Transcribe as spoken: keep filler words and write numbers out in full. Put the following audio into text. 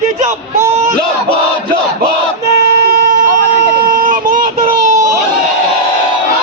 জিন্দাবাদ। জিন্দাবাদ, জিন্দাবাদ। মাতরম।